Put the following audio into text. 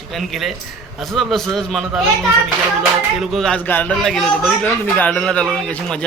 Chicken केले. असंच आपलं सहज मनात आलं म्हणून समीक्षाला बोला. ते लोक आज गार्डनला गेले होते, बघितलं ना तुम्ही गार्डनला त्या लोकांनी कशी मजा.